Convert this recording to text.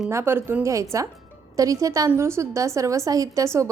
पुन्हा परतून घ्यायचा. तर इथे तांदूळसुद्धा सर्व साहित्यासोबत.